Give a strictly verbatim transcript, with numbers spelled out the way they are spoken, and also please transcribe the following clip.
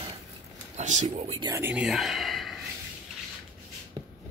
Let's see what we got in here.